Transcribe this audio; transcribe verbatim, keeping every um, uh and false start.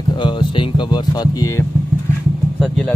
Steering cover, साथ ये साथ ये।